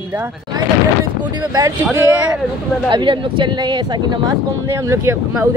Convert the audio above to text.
सीधा। हम लोग स्कूटी में बैठ चुके हैं, अभी हम लोग चल रहे हैं ऐसा की नमाज पढ़ने। हम लोग की।